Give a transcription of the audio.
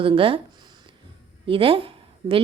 போதுங்க. இதை.